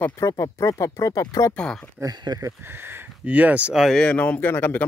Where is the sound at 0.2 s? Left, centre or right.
Left.